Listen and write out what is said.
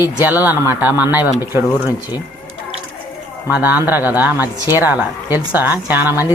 ఈ జల్లలు అనమాట మా అన్నయ్య పంపించాడు ఊరు నుంచి. మాది ఆంధ్ర కదా, మాది చీరాల తెలుసా, చాలా మంది.